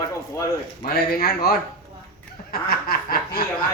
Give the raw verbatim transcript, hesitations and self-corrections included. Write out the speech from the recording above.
สองตัวเลย มาเลยไปงานก่อน ที่มา